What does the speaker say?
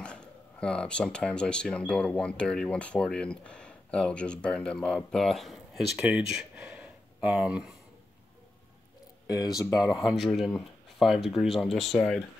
Sometimes I see them go to 130, 140, and that'll just burn them up. His cage is about 105 degrees on this side.